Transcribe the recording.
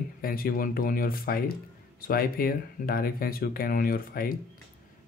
Friends, you want to on your file, swipe here, direct friends you can on your file.